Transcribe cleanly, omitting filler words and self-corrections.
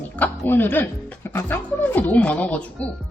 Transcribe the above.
오늘은 약간 상큼한 거 너무 많아가지고.